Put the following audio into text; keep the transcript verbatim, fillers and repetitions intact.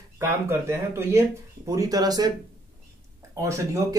काम करते हैं। तो ये पूरी तरह से औषधियों के।